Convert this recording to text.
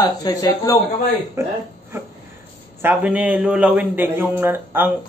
Sa itlog. Sabi ni Lola Wending, yung ang